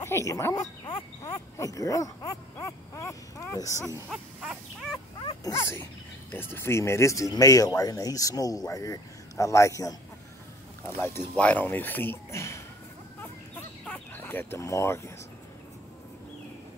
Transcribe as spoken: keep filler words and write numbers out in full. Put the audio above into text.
Hey, mama. Hey, girl. Let's see. Let's see. That's the female. This is male right here. Now, he's smooth right here. I like him. I like this white on his feet. I got the markings.